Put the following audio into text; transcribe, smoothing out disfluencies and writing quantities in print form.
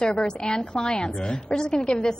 Servers and clients. Okay. We're just going to give this